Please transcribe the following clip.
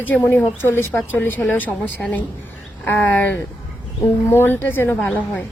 যেমনই হোক, 40-45 হলেও সমস্যা নেই, আর মনটা যেন ভালো হয়।